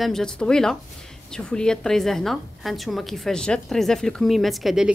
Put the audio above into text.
جات طويلة. شوفوا لي الطريزه هنا، ها نتوما كيفاش جات الطريزه في الكميمات كذلك.